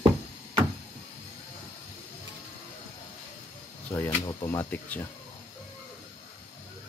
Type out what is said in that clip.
So ayan, automatic siya.